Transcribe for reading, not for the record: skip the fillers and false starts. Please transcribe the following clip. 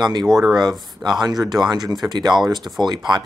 On the order of $100 to $150 to fully populate.